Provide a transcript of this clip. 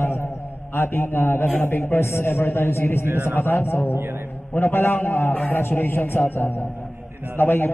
Ating gaganaping first ever time series dito sa Qatar. So, una pa lang, congratulations at naway.